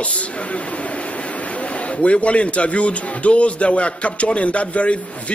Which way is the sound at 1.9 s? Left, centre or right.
Left.